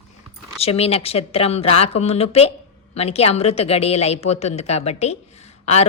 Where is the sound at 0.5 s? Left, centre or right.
Centre.